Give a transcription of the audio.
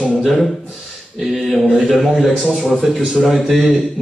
Mondiale. Et on a également mis l'accent sur le fait que cela était